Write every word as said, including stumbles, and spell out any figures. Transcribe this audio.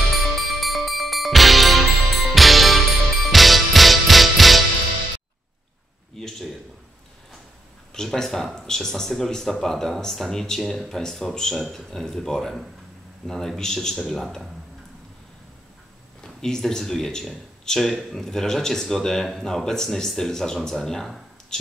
I jeszcze jedno. Proszę Państwa, szesnastego listopada staniecie Państwo przed wyborem na najbliższe cztery lata i zdecydujecie, czy wyrażacie zgodę na obecny styl zarządzania, czy